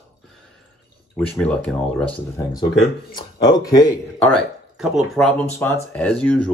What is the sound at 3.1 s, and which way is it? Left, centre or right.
Speech, centre.